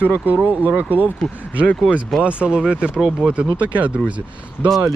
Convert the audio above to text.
Цю раколовку вже якогось баса ловити, пробувати. Ну таке, друзі. Далі.